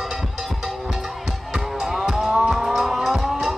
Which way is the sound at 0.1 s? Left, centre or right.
Centre.